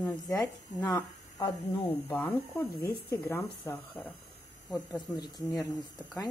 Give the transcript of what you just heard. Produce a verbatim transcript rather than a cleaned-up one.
Взять на одну банку двести грамм сахара. Вот, посмотрите, мерный стакан.